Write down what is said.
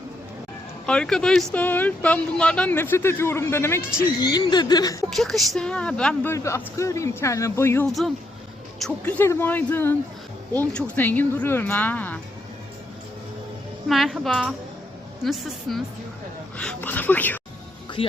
Arkadaşlar, ben bunlardan nefret ediyorum. Denemek için giyeyim dedim. Çok yakıştı ha. Ben böyle bir atkı öreyim kendime. Bayıldım. Çok güzelim Aydın. Oğlum, çok zengin duruyorum ha. Merhaba. Nasılsınız? Bana bakıyor.